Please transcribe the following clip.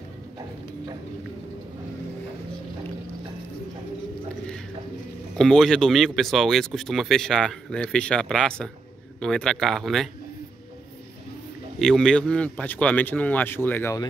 Como hoje é domingo, pessoal, eles costumam fechar, né? Fechar a praça, não entra carro, né? Eu mesmo, particularmente, não acho legal, né?